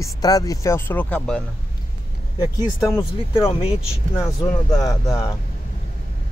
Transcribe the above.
Estrada de Ferro Sorocabana. E aqui estamos literalmente na zona da